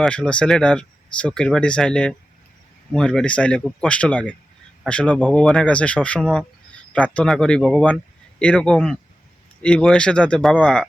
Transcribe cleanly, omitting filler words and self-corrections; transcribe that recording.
আসলে ছেলেটার চোখের বাড়ি চাইলে, মুহের বাড়ি চাইলে খুব কষ্ট লাগে। আসলে ভগবানের কাছে সবসময় প্রার্থনা করি, ভগবান এরকম এই বয়সে যাতে বাবা।